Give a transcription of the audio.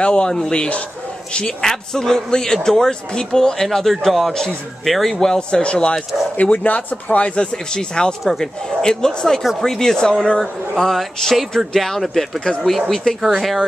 Well on leash. She absolutely adores people and other dogs. She's very well socialized. It would not surprise us if she's housebroken. It looks like her previous owner shaved her down a bit because we think her hair